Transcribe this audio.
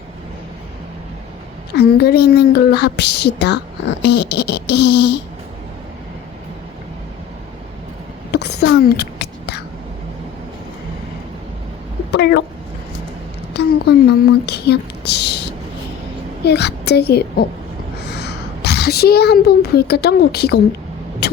안 그리는 걸로 합시다. 똑싸하면 좋겠다. 볼록. 짱구 너무 귀엽지. 얘 갑자기 다시 한번 보니까 짱구 귀가 엄청.